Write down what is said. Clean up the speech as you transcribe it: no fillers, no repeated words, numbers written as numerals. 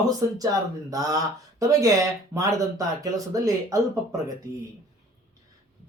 ಸಂಚಾರದಿಂದ ತಮಗೆ ಮಾಡಿದಂಥ ಕೆಲಸದಲ್ಲಿ ಅಲ್ಪ ಪ್ರಗತಿ.